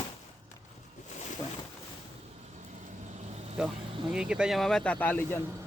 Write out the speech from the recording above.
Ito. Ito. Makikita niyo mamaya tatali dyan.